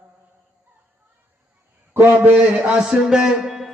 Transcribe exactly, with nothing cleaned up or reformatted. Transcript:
কবে আসবে?